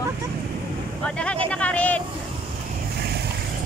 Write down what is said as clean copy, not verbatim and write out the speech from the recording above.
Oh, daghan kay naka-red.